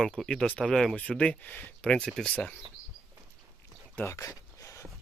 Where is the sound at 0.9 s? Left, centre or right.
Centre.